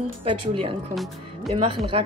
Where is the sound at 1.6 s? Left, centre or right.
Centre.